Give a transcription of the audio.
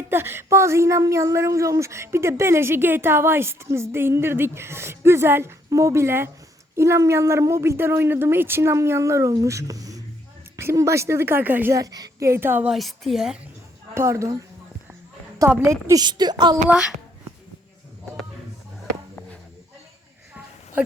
Bazı inanmayanlarımız olmuş. Bir de beleşe GTA Vice City'mizi de indirdik. Güzel mobile. İnanmayanlar mobilden oynadığıma hiç inanmayanlar olmuş. Şimdi başladık arkadaşlar GTA Vice City'ye. Pardon. Tablet düştü Allah.